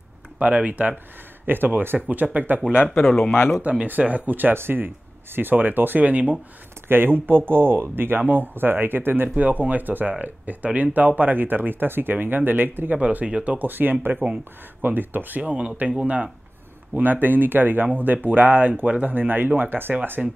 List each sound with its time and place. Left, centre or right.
0.4 s speech: right
1.4 s speech: right
2.0 s speech: right
3.1 s speech: centre
3.7 s speech: right
6.9 s speech: right
9.3 s speech: right
13.0 s speech: right
15.5 s speech: right
16.9 s speech: right
19.1 s speech: right